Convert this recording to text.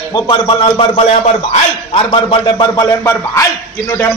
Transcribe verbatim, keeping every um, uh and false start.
ముప్పై రూపాయలు, నలభై రూపాయలు, యాభై రూపాయలు, అరవై రూపాయలు, డెబ్బై రూపాయలు, ఎనభై రూపాయలు, ఇన్నూట.